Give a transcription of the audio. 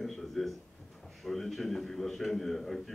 Здесь вовлечение и приглашение активных.